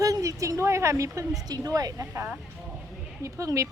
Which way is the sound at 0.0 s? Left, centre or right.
Right.